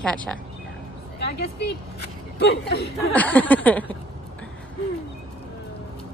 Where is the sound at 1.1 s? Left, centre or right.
Left.